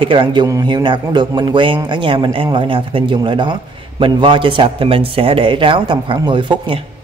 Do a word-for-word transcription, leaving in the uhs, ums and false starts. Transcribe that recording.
Thì các bạn dùng hiệu nào cũng được, mình quen ở nhà mình ăn loại nào thì mình dùng loại đó. Mình vo cho sạch thì mình sẽ để ráo tầm khoảng mười phút nha.